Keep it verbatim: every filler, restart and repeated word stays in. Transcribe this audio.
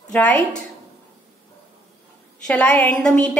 Right? Shall I end the meeting?